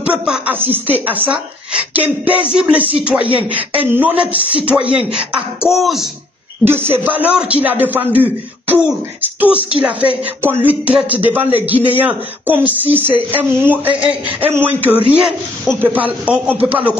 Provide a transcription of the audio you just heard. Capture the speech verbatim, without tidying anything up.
Peut pas assister à ça, qu'un paisible citoyen, un honnête citoyen, à cause de ses valeurs qu'il a défendues, pour tout ce qu'il a fait, qu'on lui traite devant les Guinéens comme si c'est un, un, un moins que rien, on peut pas, on, on peut pas le.